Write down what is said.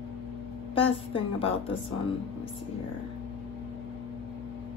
Best thing about this one, let me see here.